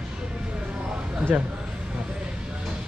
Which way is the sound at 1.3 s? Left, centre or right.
Right.